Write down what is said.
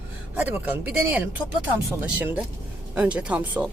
Hadi bakalım bir deneyelim. Topla tam sola şimdi. Önce tam sol.